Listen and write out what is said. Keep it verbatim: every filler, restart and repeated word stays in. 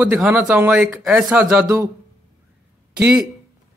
दिखाना चाहूंगा एक ऐसा जादू कि।